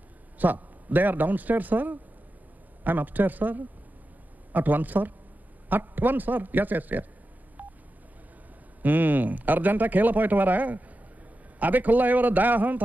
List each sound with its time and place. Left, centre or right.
0.4 s speech: right
8.8 s speech: right